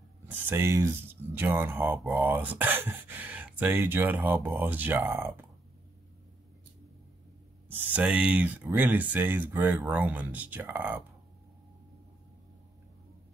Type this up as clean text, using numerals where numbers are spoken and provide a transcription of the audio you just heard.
Saves John Harbaugh's job. Really saves Greg Roman's job.